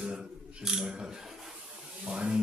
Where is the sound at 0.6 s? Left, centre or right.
Centre.